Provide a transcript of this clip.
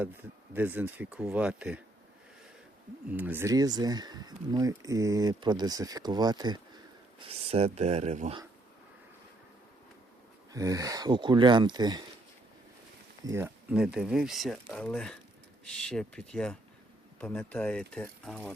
Дезінфікувати зрізи, ну і продезінфікувати все дерево. Окулянти я не дивився, але ще під, я пам'ятаєте, а от.